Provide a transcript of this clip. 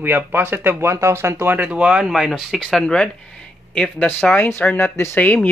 We have positive 1,201 minus 600. If the signs are not the same,